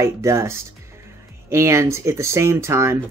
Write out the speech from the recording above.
Dust. And at the same time,